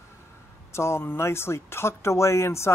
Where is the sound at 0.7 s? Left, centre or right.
Left.